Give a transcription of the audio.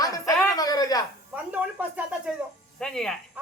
மகாராஜா. வந்த உடனே ஃபர்ஸ்ட் அதான் செய்தோம். செஞ்சீங்க.